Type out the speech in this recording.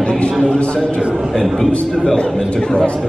Of the center and boost development across the